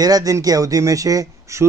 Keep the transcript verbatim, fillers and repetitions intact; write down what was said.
तेरह दिन की अवधि में से।